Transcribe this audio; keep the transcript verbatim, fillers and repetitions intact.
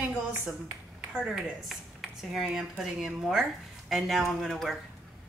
Angles, the harder it is. So here I am putting in more, and now I'm gonna work.